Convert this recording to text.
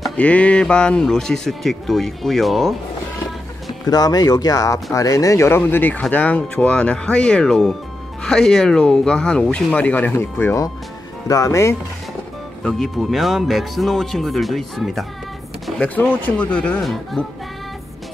일반 leucistic도 있고요. 그 다음에 여기 아래는 여러분들이 가장 좋아하는 high yellow가 한 50마리가량 있고요. 그 다음에 여기 보면 맥스노우 친구들도 있습니다. 맥스노우 친구들은 뭐